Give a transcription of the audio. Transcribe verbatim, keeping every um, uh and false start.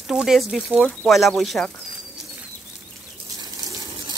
Two days before Poila Boishakh.